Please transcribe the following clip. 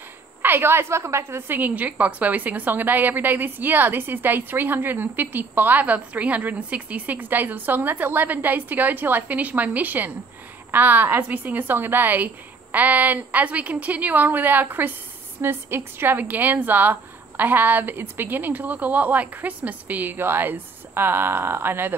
Hey guys, welcome back to the Singing Jukebox, where we sing a song a day every day this year. This is day 355 of 366 days of song. That's 11 days to go till I finish my mission as we sing a song a day. And as we continue on with our Christmas extravaganza, it's beginning to look a lot like Christmas for you guys. I know that